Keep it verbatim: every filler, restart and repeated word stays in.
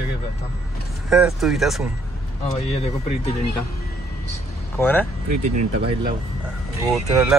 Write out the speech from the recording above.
तू ही था सुन। हाँ भाई ये देखो प्रीति जिंटा। कौन है? प्रीति जिंटा भाई लव। वो तेरा।